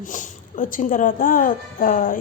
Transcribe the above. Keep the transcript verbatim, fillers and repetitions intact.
వచ్చిన తర్వాత.